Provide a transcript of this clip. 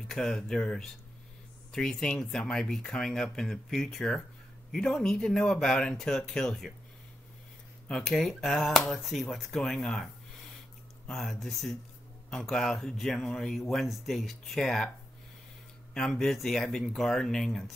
Because there's three things that might be coming up in the future. You don't need to know about it until it kills you. Okay, let's see what's going on. This is Uncle Al's generally Wednesday's chat. I'm busy. I've been gardening and